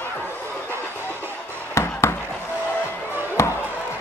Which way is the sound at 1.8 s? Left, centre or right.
Left.